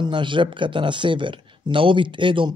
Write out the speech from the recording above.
На жребката на север, на Овид Едом.